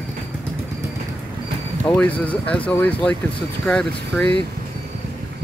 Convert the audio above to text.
Always, as always, like and subscribe. It's free.